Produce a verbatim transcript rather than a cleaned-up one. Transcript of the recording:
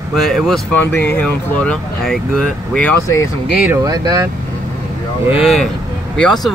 But it was fun being here in Florida. I ate good. We also ate some gator, right, Dad? Mm-hmm. Yeah. We also